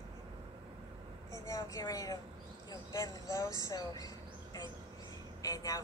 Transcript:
And now I'm getting ready to, bend low, so, and now.